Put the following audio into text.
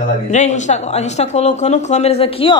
Gente, a gente tá colocando câmeras aqui, ó.